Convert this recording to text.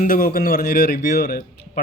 ഗോക്ക് എന്ന് പറഞ്ഞൊരു റിവ്യൂവർ.